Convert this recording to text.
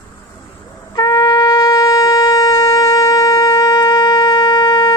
(no speech)